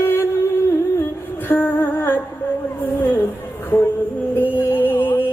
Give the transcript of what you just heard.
น ธาตุมนต์คนดี